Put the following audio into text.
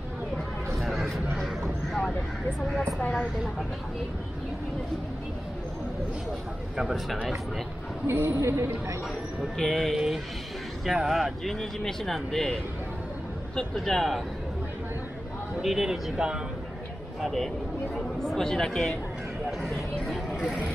なるほどなるほど。側で。で、それが伝えられてなかったから。頑張るしかないですね。OK。じゃあ、12時飯なんで、ちょっとじゃあ、降りれる時間まで少しだけやって。